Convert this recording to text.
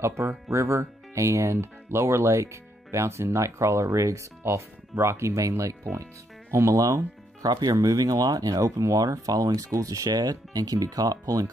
Upper river and lower lake, bouncing nightcrawler rigs off rocky main lake points. On Malone, crappie are moving a lot in open water following schools of shad and can be caught pulling